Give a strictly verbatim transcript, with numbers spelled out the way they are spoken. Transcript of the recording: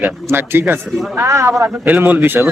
না, ঠিক আছে। এর মূল বিষয়।